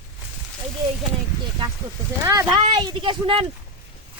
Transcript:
এই যে এইখানে কে কাজ করতেছে। ভাই, এদিকে শুনেন।